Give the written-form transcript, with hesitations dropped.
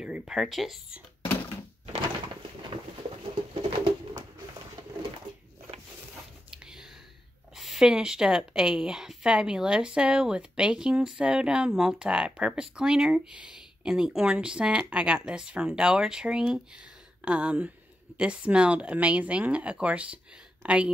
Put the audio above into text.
Repurchase. Finished up a Fabuloso with baking soda multi-purpose cleaner in the orange scent. I got this from Dollar Tree. This smelled amazing. Of course, I